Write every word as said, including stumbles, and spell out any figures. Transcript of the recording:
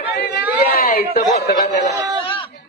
यायचं बोसडा त्याला.